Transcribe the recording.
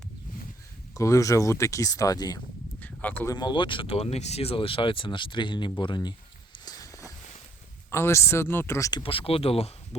Коли вже в такій стадії. А коли молодше, то вони всі залишаються на штригельній бороні. Але ж все одно трошки пошкодило.